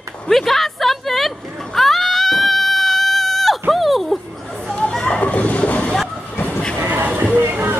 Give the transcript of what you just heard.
We got something. Oh!